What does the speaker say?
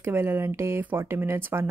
వెళ్ళాలంటే 40 minutes, 1.